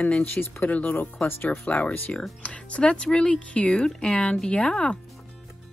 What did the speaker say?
And then she's put a little cluster of flowers here. So that's really cute. And yeah.